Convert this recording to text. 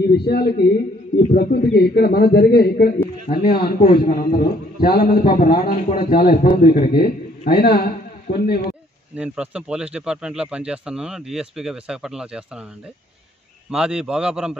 ఈ విషయాలకి, ఈ ప్రకృతికి ఇక్కడ మన జరిగే ఇక్కడ అన్నీ అనుకోవచ్చు మనందరూ. చాలా మంది పాప రావడానికి కూడా చాలా ఇబ్బంది ఇక్కడికి. అయినా కొన్ని నేను ప్రస్తుతం పోలీస్ డిపార్ట్మెంట్లో పనిచేస్తున్నాను, డిఎస్పీగా విశాఖపట్నంలో చేస్తున్నానండి. మాది భోగాపురం.